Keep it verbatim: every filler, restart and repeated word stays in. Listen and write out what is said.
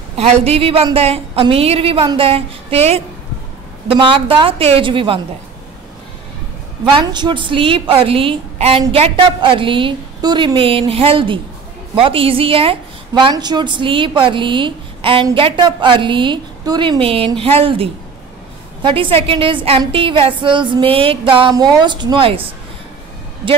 Healthy وی بندا ہے، امیر وی بندا ہے تے دماغ دا تیز وی بندا ہے۔ One should sleep early and get up early to remain healthy. بہت ایزی ہے۔ One should sleep early and get up early to remain healthy. thirty second is empty vessels make the most noise.